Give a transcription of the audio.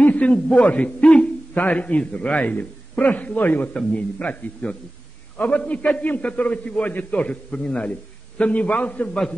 Сын Божий, ты царь Израилев. Прошло его сомнение, братья и сестры. А вот Никодим, которого сегодня тоже вспоминали, сомневался в возможности.